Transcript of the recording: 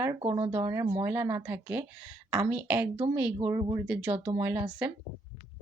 কোনো ধরনের ময়লা না থাকে। আমি একদম এই গরুর ভুঁড়িতে যত ময়লা আছে।